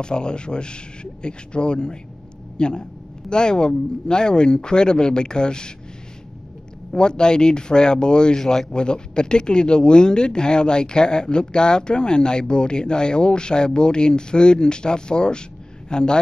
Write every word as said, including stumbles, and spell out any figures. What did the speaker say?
Fellas was extraordinary, you know. They were they were incredible because what they did for our boys, like with particularly the wounded, how they looked after them, and they brought in, they also brought in food and stuff for us, and they.